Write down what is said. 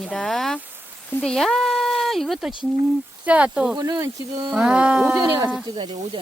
근데 야, 이것도 진짜 또 이거는 지금 와. 오전에 가서 찍어야 돼. 오전.